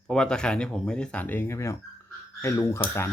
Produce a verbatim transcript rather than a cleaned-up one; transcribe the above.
เพราะว่าตะข่ายนี่ผมไม่ได้สานเองครับพี่น้อง ให้ลุงเขาสาน